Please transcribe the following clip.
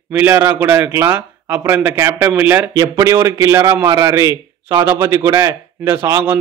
மில்லராக கூட இருக்கலாம். அப்புறம் இந்த கேப்டன் மில்லர் எப்படி ஒரு கில்லராக மாறாரு, ஸோ அதை பற்றி கூட இந்த சாங் வந்து.